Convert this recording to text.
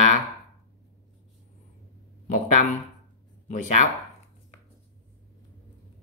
116.